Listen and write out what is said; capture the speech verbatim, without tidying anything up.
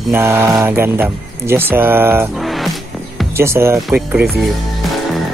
Na Gundam. Just a just a quick review.